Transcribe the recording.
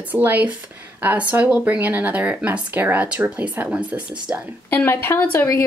Its life, so I will bring in another mascara to replace that once this is done. And my palette's over here.